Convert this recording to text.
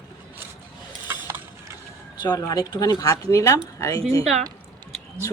চলো আর একটুখানি ভাত নিলাম। আর এই যে ডিমটা।